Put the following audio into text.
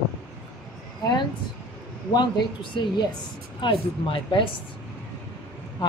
And one day to say, yes, I did my best.